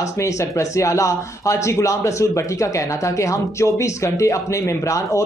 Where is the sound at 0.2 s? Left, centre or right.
Left.